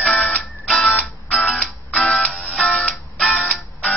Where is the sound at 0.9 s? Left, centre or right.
Left.